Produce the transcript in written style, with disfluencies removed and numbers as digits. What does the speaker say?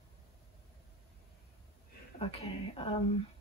Okay.